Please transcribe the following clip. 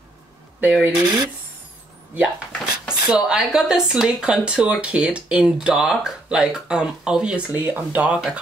There it is. Yeah. So I got the Sleek Contour Kit in dark. Like, obviously I'm dark. I